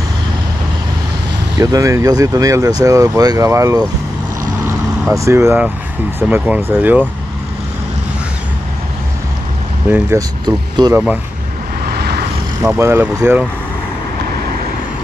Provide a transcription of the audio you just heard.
Yo sí tenía el deseo de poder grabarlo así, ¿verdad? Y se me concedió. Miren qué estructura más buena le pusieron.